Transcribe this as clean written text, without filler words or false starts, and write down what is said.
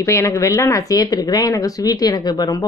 இப்போ எனக்கு வெல்லம் நான் சேர்த்துருக்குறேன். எனக்கு ஸ்வீட்டு எனக்கு இப்போ ரொம்ப